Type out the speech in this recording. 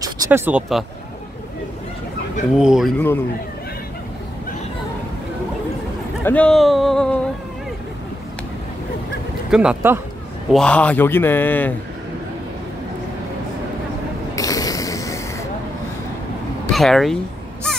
주체할 수가 없다. 우와, 이 누나는. 안녕. 끝났다? 와, 여기네. 페리.